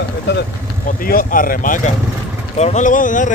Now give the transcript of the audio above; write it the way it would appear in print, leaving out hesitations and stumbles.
Esta motillo arremanga. Pero no le voy a dar.